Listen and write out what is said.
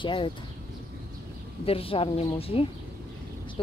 Державні мужі.